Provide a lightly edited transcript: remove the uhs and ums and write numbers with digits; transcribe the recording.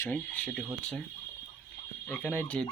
সেটি হচ্ছে এখানে যে।